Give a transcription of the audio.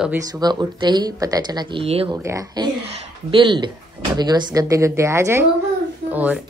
अभी सुबह उठते ही पता चला कि ये हो गया है बिल्ड। अभी बस गद्दे गद्दे आ जाए और।